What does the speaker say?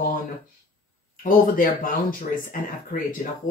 Gone over their boundaries and have created a whole